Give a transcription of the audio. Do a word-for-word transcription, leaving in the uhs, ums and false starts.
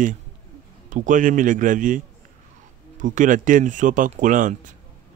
Pourquoi j'ai mis les graviers? Pour que la terre ne soit pas collante.